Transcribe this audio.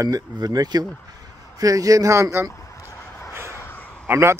Vernacular? Yeah, no, I'm not.